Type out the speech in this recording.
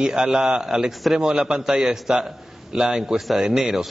Y al extremo de la pantalla está la encuesta de enero.